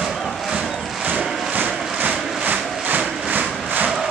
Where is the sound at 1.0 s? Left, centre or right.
Right.